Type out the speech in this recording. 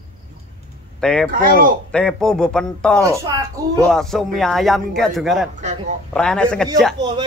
Tepo, tepo mbok pentol. Bakso mie ayam iki aja ngaren. Ra enek sing ngejak.